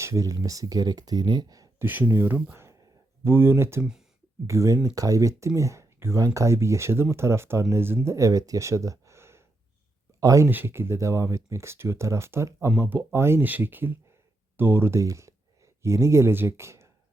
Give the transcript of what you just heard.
Verilmesi gerektiğini düşünüyorum. Bu yönetim güvenini kaybetti mi? Güven kaybı yaşadı mı taraftar nezdinde? Evet, yaşadı. Aynı şekilde devam etmek istiyor taraftar ama bu aynı şekil doğru değil. Yeni gelecek.